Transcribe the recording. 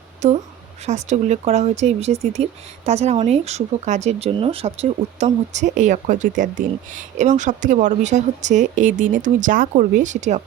তো শাস্ত্রে উল্লেখ করা হয়েছে এই বিশেষ তিথির। তাছাড়া অনেক শুভ কাজের জন্য সবচেয়ে উত্তম হচ্ছে এই অক্ষয় তৃতীয়ার দিন। এবং সবথেকে বড় বিষয় হচ্ছে এই দিনে তুমি যা করবে সেটি।